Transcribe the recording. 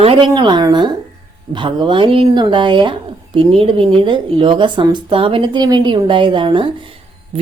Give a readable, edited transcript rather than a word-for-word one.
അവതാരങ്ങളാണ് ഭഗവാനിൽ നിന്നുണ്ടായ, പിന്നീട് പിന്നീട് ലോക സംസ്ഥാപനത്തിന് വേണ്ടി ഉണ്ടായതാണ്.